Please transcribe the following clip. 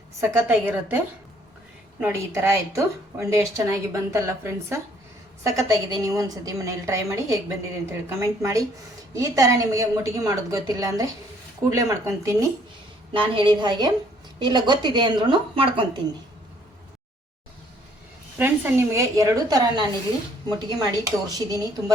ಸಖತ್ತಾಗಿರುತ್ತೆ ನೋಡಿ. ಈ ಥರ ಆಯಿತು. ಉಂಡೆ ಎಷ್ಟು ಚೆನ್ನಾಗಿ ಬಂತಲ್ಲ ಫ್ರೆಂಡ್ಸ, ಸಖತ್ತಾಗಿದೆ. ನೀವು ಒಂದ್ಸತಿ ಮನೇಲಿ ಟ್ರೈ ಮಾಡಿ ಹೇಗೆ ಬಂದಿದೆ ಅಂತೇಳಿ ಕಮೆಂಟ್ ಮಾಡಿ. ಈ ಥರ ನಿಮಗೆ ಮುಟ್ಗಿ ಮಾಡೋದು ಗೊತ್ತಿಲ್ಲ ಅಂದರೆ ಕೂಡಲೇ ಮಾಡ್ಕೊತೀನಿ ನಾನು ಹೇಳಿದ ಹಾಗೆ. ಇಲ್ಲ ಗೊತ್ತಿದೆ ಅಂದ್ರೂ ಮಾಡ್ಕೊತೀನಿ. ಫ್ರೆಂಡ್ಸ್, ನಿಮಗೆ ಎರಡೂ ಥರ ನಾನಿಲ್ಲಿ ಮುಟ್ಗಿ ಮಾಡಿ ತೋರಿಸಿದ್ದೀನಿ. ತುಂಬ.